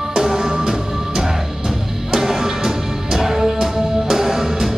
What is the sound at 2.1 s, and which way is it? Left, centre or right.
Music, centre.